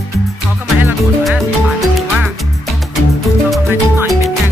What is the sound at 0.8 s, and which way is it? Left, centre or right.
Music, centre.